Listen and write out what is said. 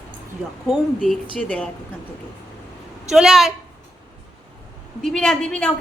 কীরকম দেখছে দেখ ওখান থেকে। চলে আয়, দিবি না, দিবি না ওকে।